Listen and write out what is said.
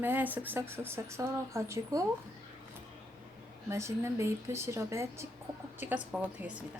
쓱싹쓱싹 썰어가지고 맛있는 메이플 시럽에 콕콕 찍어서 먹으면 되겠습니다.